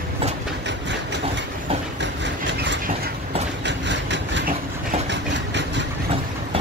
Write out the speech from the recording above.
(no speech)